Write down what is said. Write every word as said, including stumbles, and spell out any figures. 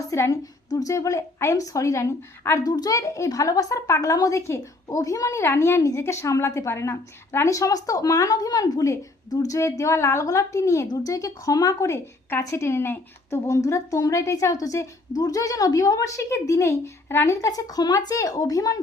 রানী। দুর্জয় বলে, I am sorry রানী। আর দুর্জয়ের এই ভালোবাসার পাগলামো দেখে অভিমানী রানী আর নিজেকে সামলাতে পারে না। রানী সমস্ত মান অভিমান ভুলে দুর্জয়ের দেওয়া লাল গোলাপটি নিয়ে দুর্জয়কে ক্ষমা করে কাছে টেনে নেয়। তো বন্ধুরা, তোমরা এটাই চাও তো যে দুর্জয় যেন বিবাহবার্ষিকীর দিনেই রানীর কাছে ক্ষমা চেয়ে অভিমান।